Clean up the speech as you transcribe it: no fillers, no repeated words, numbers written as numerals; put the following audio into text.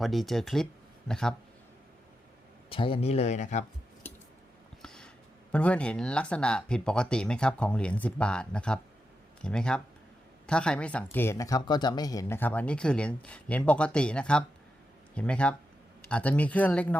อดีเจอคลิปนะครับ ใช้อันนี้เลยนะครับ เพื่อนๆเห็นลักษณะผิดปกติไหมครับของเหรียญ10 บาทนะครับ เห็นไหมครับ ถ้าใครไม่สังเกตนะครับก็จะไม่เห็นนะครับ อันนี้คือเหรียญปกตินะครับ เห็นไหมครับ อาจจะมีเคลื่อนเล็กน้อย